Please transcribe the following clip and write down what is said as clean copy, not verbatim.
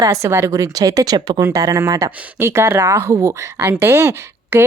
రాశి వారి గురించి అయితే చెప్పుకుంటారనమాట. ఇక రాహువు అంటే